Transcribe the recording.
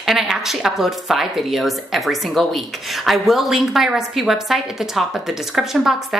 And I actually upload 5 videos every single week. I will link my recipe website at the top of the description box.